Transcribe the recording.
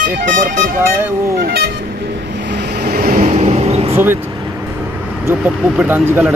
एक कुमरपुर का है वो सुमित, जो पप्पू प्रधान जी का लड़का।